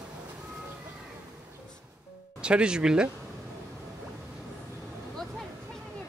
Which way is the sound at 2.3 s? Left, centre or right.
Centre.